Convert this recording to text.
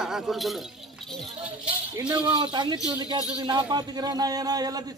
சொல்லு சொல்லு. இன்னும் அவன் தங்கச்சி வந்து கேட்டது நான் பாத்துக்கிறேன், நான் ஏன்னா எல்லாத்தையும்.